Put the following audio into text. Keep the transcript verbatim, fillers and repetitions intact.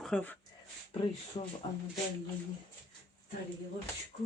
Прийшов, а ну дай мені тарілочку.